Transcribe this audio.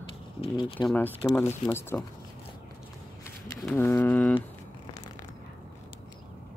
¿Qué más? ¿Qué más les muestro?